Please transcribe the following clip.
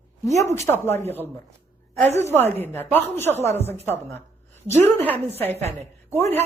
Niyə bu kitablar yığılmır? Əziz valideynlər, baxın uşaqlarınızın kitabına. Cırın həmin səhifəni. Qoyun.